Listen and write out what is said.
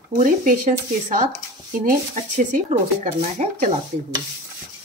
पूरे पेशेंस के साथ इन्हें अच्छे से रोस्ट करना है चलाते हुए।